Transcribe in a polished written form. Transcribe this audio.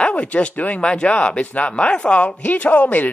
I was just doing my job. It's not my fault. He told me to